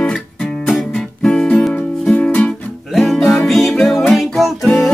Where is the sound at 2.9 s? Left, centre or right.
Centre.